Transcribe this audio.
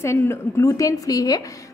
And gluten free है।